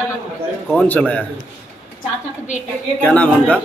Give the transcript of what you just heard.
कौन चलाया है? चाचा का बेटा। क्या नाम है उनका?